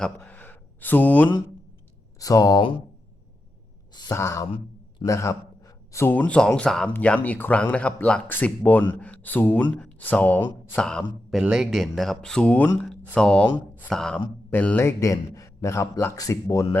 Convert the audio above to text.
ครับ 0 2 3 นะครับ 0 2 3 ย้ำอีกครั้งนะครับ หลัก 10 บน 0 2 3 เป็นเลขเด่นนะครับ 0 2 3 เป็นเลขเด่นนะครับ หลัก 10 บนนะ